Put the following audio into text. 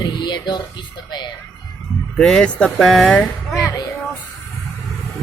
Theodore Christopher. Christopher. Perez.